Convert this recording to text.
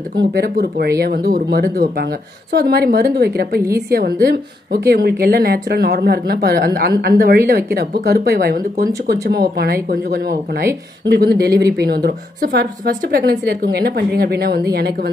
உங்கள் பிறப்புறுப்பு வழியாக வந்து ஒரு மருந்து வைப்பாங்க. ஸோ அது மாதிரி மருந்து வைக்கிறப்ப ஈஸியாக வந்து ஓகே உங்களுக்கு எல்லாம் நேச்சுரல் நார்மலாக இருக்குன்னா அந்த வழியில் வைக்கிறப்போ கருப்பை வாய் வந்து கொஞ்சம் கொஞ்சமாக ஓப்பன் ஆகி கொஞ்சம் கொஞ்சமாக ஓப்பன் ஆகி உங்களுக்கு வந்து டெலிவரி பெயின் வந்துடும். ஸோ ஃபர்ஸ்ட் ப்ரெக்னன்சியில் இருக்கவங்க என்ன பண்ணுறீங்க அப்படின்னா வந்து எனக்கு வந்து